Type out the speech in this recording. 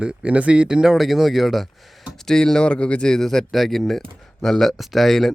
പിന്നെ സീറ്റിന്റെ അവിടേക്ക് നോക്കിയോട്ടാ, സ്റ്റീലിന്റെ വർക്കൊക്കെ ചെയ്ത് സെറ്റാക്കിയിട്ടുണ്ട്. നല്ല സ്റ്റൈലൻ.